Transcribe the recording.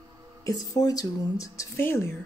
is foredoomed to failure.